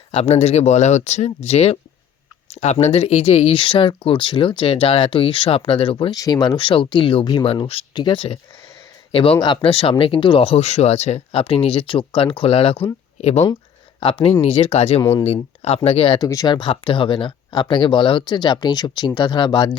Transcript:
আপনাদেরকে বলা হচ্ছে যে আপনাদের এই যে ঈর্ষা করছিল, যে যার এত ঈর্ষা আপনাদের উপরে, সেই মানুষটা অতি লোভী মানুষ, ঠিক আছে? এবং আপনার সামনে কিন্তু রহস্য আছে। আপনি নিজের চোখ কান খোলা রাখুন এবং আপনি নিজের কাজে মন দিন। আপনাকে এত কিছু আর ভাবতে হবে না। আপনাকে বলা হচ্ছে যে আপনি এইসব চিন্তাধারা বাদ।